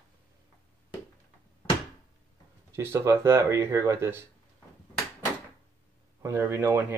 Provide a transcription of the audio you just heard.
Do stuff like that, or you hear it like this when there will be no one here.